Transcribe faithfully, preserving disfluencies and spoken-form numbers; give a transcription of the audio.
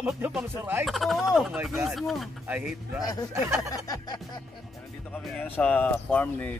Gamot niyo pang sore eyes? Oo, Oh my God. Mismo. I hate drugs. Nandito kami ngayon sa farm ni